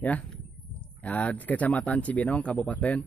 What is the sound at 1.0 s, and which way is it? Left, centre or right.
Speech, left.